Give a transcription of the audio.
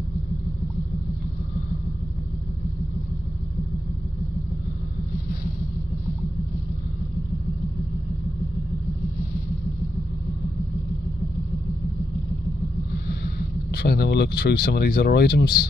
Try and have a look through some of these other items.